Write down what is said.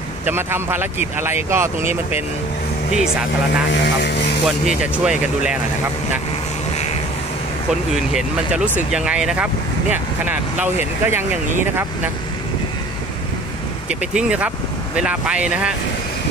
จะมาทำภารกิจอะไรก็ตรงนี้มันเป็นที่สาธารณะนะครับ ควรที่จะช่วยกันดูแลหน่อยนะครับนะ คนอื่นเห็นมันจะรู้สึกยังไงนะครับ เนี่ยขนาดเราเห็นก็ยังอย่างนี้นะครับนะ เก็บไปทิ้งนะครับ เวลาไปนะฮะ